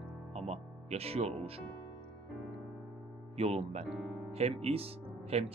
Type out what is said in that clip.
Ama yaşıyor oluşumu. Yolum ben. Hem iz hem